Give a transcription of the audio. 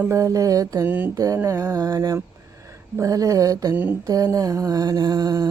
பலே தந்தனானம் பலே தந்தனானா.